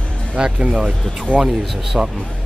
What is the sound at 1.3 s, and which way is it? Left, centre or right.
Speech, left.